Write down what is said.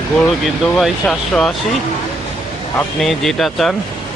গরু কিন্তু ভাই 780, আপনি যেটা চান।